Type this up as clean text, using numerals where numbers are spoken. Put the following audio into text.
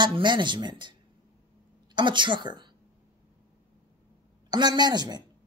Management. I'm a trucker. I'm not management.